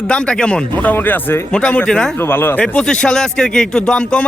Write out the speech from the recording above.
দামটা কেমন? মোটামুটি আছে। মোটামুটি না? একটু ভালো আছে। এই 25 সালে আজকে কি একটু দাম কম?